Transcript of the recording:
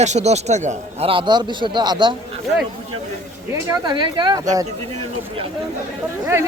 110 টাকা। আর আদার বিষয়টা, আদা আদা।